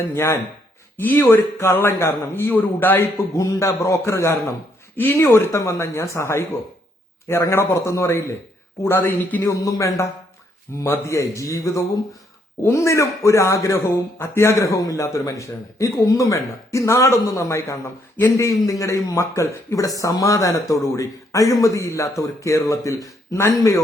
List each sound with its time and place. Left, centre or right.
0.1 s a man's voice: left
3.3 s a man's voice: left
9.5 s speech: left
14.7 s speech: left